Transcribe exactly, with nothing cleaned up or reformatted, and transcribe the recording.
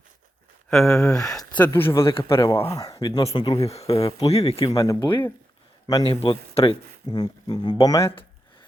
Е, Це дуже велика перевага відносно других е, плугів, які в мене були. У мене їх було три: Бомет,